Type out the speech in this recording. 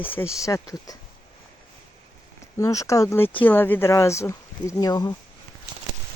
Ще тут. Ножка одлетіла відразу від нього.